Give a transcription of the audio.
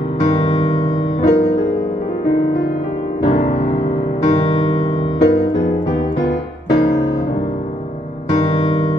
(no speech)